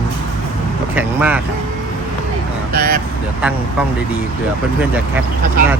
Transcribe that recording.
แข็งมากอ่ะ แต่ เดี๋ยวตั้งกล้องดีๆเผื่อเพื่อนๆจะแคปหน้า